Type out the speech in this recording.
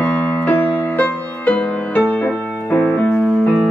(no speech)